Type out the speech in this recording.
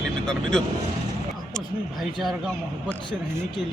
निमित्तानं मी देतो. आपस में भाईचारा, मोहब्बत से रहने के.